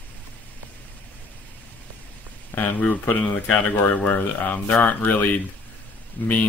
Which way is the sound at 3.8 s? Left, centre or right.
Left.